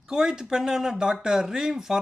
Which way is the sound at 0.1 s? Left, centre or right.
Centre.